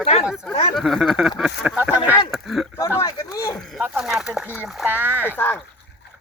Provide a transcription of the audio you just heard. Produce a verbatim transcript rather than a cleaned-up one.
นั่นนั่น เขาทำงาน ตัวน้อยกันนี่ เขาทำงานเป็นทีมป้า ไอ้สร้าง